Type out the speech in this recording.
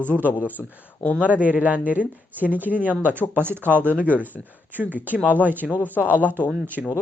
Huzur da bulursun. Onlara verilenlerin seninkinin yanında çok basit kaldığını görürsün. Çünkü kim Allah için olursa Allah da onun için olur.